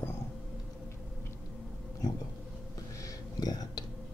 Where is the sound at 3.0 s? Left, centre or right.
Left.